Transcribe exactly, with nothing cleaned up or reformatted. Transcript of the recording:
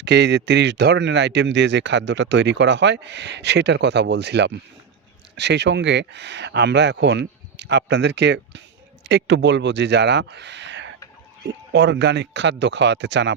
যে তিরিশ ধরনের আইটেম দিয়ে যে খাদ্যটা তৈরি করা হয় সেটার কথা বলছিলাম। সেই সঙ্গে আমরা এখন আপনাদেরকে একটু বলবো যে যারা অর্গানিক খাদ্য খাওয়াতে চান।